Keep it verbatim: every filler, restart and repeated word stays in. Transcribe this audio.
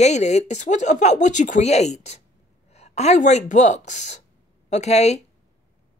It's what about what you create. I write books, okay?